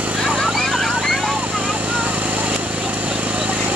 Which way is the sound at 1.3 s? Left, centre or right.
Right.